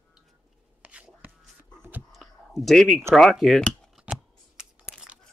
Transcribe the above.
Davy Crockett.